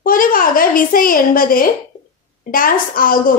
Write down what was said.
பொதுவாக விசை என்பது டேஸ் ஆகும்.